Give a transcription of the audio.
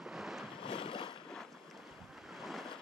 (no speech)